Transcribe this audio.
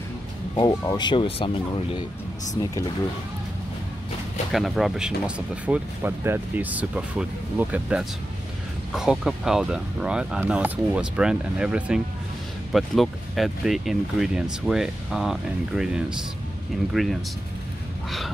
Oh, I'll show you something really sneakily good. Kind of rubbish in most of the food, but that is superfood. Look at that. Cocoa powder, right? I know it's Woolworths brand and everything, but look at the ingredients. Where are ingredients? Ingredients.